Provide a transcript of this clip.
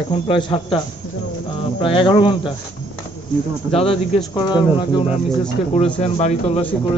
এখন প্রায় 7টা, প্রায় 11 ঘন্টা যা যা জিজ্ঞেস করার ওনাকে, ওনার মিসেসকে করেছেন, বাড়ি তল্লাশি।